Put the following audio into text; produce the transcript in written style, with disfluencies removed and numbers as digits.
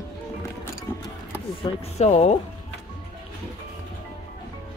Is like so.